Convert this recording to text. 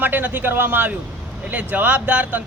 માટે નથી કરવામાં આવ્યું? એટલે જવાબદાર તંત્ર.